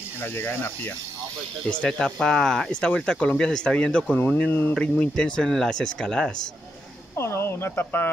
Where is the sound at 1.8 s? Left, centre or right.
Centre.